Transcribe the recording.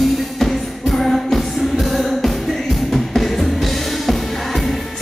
This world is a love thing. There's a thin line.